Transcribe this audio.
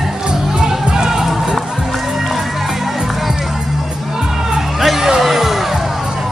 Ayo.